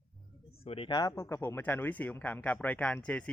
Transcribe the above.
สวัสดีครับพบกับผมอาจารย์อุริศรีอมขามกับรายการ JC